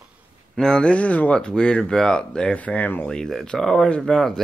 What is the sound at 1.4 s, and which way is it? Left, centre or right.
Speech, centre.